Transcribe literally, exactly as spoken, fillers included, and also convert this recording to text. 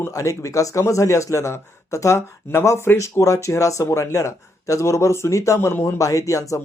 अनेक विकास कामं झाली असल्यानं तथा नवा फ्रेश कोरा चेहरा समोर आणल्यानं, त्याचबरोबर सुनीता मनमोहन बाहेती यांचा.